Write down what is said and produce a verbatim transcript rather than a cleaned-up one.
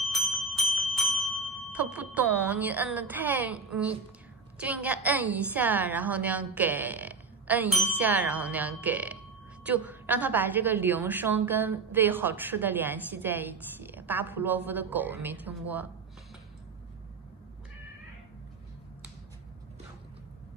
他不懂，你摁的太，你就应该摁一下，然后那样给，摁一下，然后那样给，就让他把这个铃声跟喂好吃的联系在一起。巴甫洛夫的狗没听过。